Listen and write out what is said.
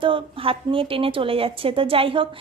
তো হাত নিয়ে টেনে চলে যাচ্ছে। তো যাই হোক।